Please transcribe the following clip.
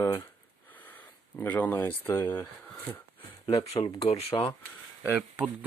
Że ona jest lepsza lub gorsza. Pod